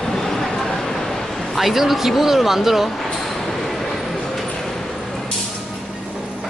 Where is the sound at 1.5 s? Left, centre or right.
Centre.